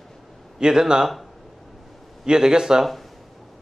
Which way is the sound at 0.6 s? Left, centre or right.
Right.